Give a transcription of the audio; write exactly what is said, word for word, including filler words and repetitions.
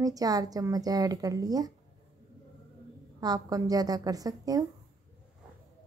मैं चार चम्मच ऐड कर लिया, आप कम ज़्यादा कर सकते हो।